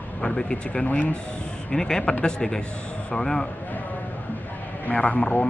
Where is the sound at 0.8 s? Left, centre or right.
Left.